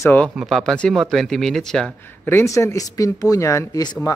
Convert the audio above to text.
So, mapapansin mo, 20 minutes siya. Rinse and spin po niyan is